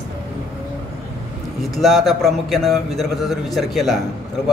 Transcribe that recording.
इथला आता प्रामुख्यानं विदर्भाचा जर विचार केला तर.